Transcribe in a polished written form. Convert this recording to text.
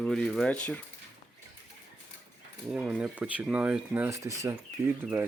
Дворі вечір. І вони починають нестися під вечір.